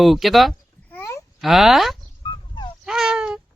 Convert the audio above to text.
કે તો હા.